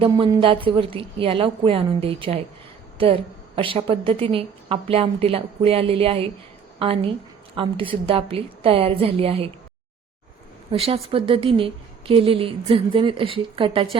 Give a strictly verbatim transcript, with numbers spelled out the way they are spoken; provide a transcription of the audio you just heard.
एकदम मंद आचेवरती याला उकळी आणून द्यायची आहे. तर अशा पद्धतीने आपल्या आमटीला उकळी आलेली आहे आणि आमटीसुद्धा आपली तयार झाली आहे. अशाच पद्धतीने केलेली झणझणीत अशी कटाची.